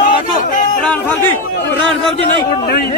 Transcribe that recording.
پردھان صاحب جی، پردھان صاحب جی، نہیں۔